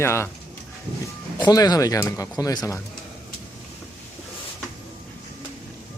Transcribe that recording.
아니야. 코너에서만 얘기하는 거야. 코너에서만.